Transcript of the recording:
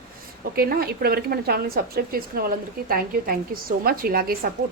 ఓకేనా? ఇప్పటివరకు మన ఛానల్ని సబ్స్క్రైబ్ చేసుకున్న వాళ్ళందరికీ thank you, thank you so much. ఇలాగే సపోర్ట్.